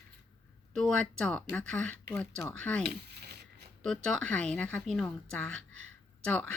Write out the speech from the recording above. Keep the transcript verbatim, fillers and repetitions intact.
ตัวเจาะนะคะ ตัวเจาะให้ ตัวเจาะไห้นะคะ พี่น้องจ้า เจาะ